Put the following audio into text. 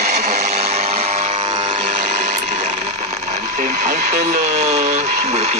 Altfel, sigur,